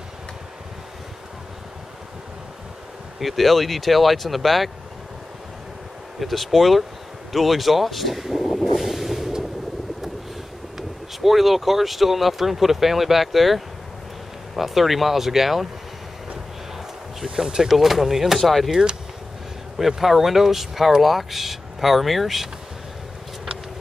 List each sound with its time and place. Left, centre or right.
3.2 s speech: centre
6.1 s speech: centre
7.3 s vehicle: centre
10.8 s speech: centre
17.5 s speech: centre
19.8 s speech: centre